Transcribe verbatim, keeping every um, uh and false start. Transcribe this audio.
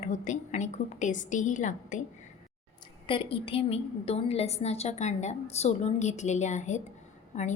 होते आणि खूप टेस्टीही लागते. तर इथे मी दोन लसणाच्या कांड्या सोलून घेतलेल्या आहेत आणि.